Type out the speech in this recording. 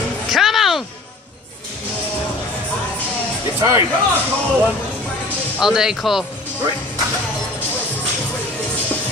Come on! Get tight. All day, Cole. 3.